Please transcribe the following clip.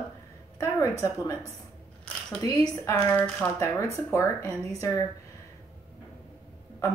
Thyroid supplements. So these are called Thyroid Support, and these are a